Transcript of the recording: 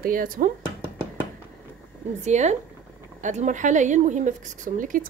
بعضياتهم مزيان. هاد المرحلة هي المهمة في كسكسو، ملي.